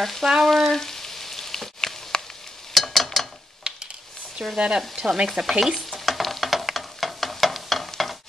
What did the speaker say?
Our flour. Stir that up till it makes a paste.